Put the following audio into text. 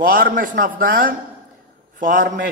Formation of the